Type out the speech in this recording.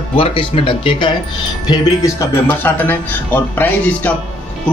work इसमें डंके का है, फैब्रिक इसका बेम्बर साटन है और प्राइस इसका